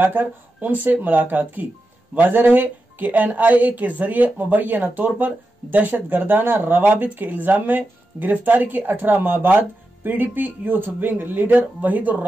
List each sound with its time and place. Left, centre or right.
0.0 s speech: right